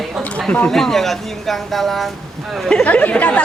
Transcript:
เล่นอย่างกับทีมกลางตาราง แล้วทีมการต